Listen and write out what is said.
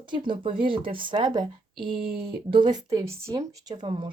Потрібно повірити в себе і довести всім, що ви можете.